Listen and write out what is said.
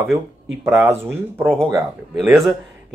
E prazo improrrogável, beleza?